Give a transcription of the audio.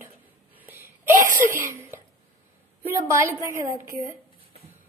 एक सेकेंड, मेरा बाल इतना खराब क्यों है?